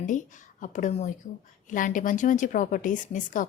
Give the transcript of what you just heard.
అప్పుడు మీకు ఇలాంటి మంచి మంచి ప్రాపర్టీస్ మిస్ కాకుండా.